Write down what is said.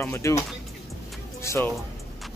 I'm gonna do. So.